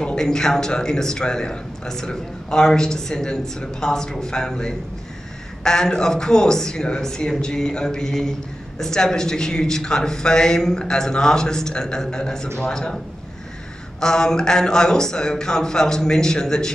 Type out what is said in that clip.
Encounter in Australia, a sort of Irish descendant, sort of pastoral family. And of course, you know, CMG, OBE, established a huge kind of fame as an artist, as a writer. And I also can't fail to mention that she